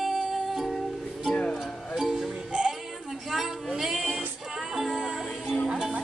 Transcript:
And the cotton is high.